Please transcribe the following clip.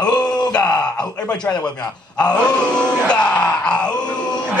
Auga. Everybody try that with me. Auga, auga.